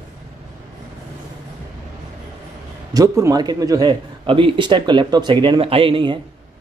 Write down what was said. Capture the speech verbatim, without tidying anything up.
Jodhpur market में जो है अभी इस टाइप का laptop second hand में आया ही नहीं है।